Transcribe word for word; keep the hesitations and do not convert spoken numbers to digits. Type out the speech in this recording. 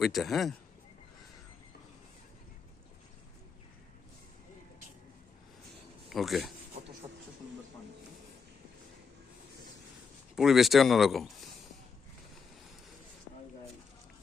ওইটা, হ্যাঁ, ওকে। কত স্বচ্ছ সুন্দর পানি। পরিবেশটা অন্যরকম।